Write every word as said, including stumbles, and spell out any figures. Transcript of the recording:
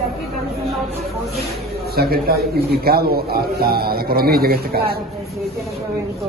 Aquí está diciendo otra cosa. O sea que está implicado hasta la coronilla en este caso. Claro que sí, tiene que ver.